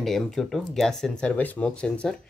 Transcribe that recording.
MQ2 gas sensor by smoke sensor.